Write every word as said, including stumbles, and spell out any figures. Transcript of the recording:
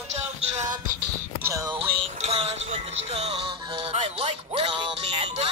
Tow truck, towing cars with a strong hook. I like working at the